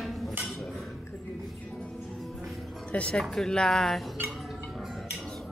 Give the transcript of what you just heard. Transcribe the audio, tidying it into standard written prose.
Teşekkürler.